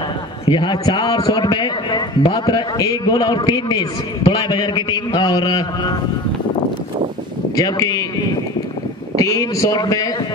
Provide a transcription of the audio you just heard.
यहाँ 4 शॉट में मात्र 1 गोल और 3 मिस धोलाई बाजार की टीम, और जबकि 3 शॉट में।